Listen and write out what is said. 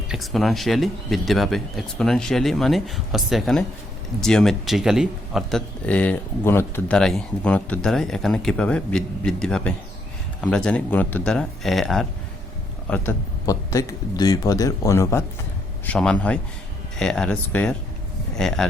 Exponentially বৃদ্ধি পাবে। Exponentially মানে হচ্ছে এখানে জিওমেট্রিক্যালি, অর্থাৎ গুণোত্তর দ্বারাই এখানে কীভাবে বৃদ্ধি পাবে। আমরা জানি গুণোত্তর দ্বারা এ আর, অর্থাৎ প্রত্যেক দুই পদের অনুপাত সমান হয় a r square a r।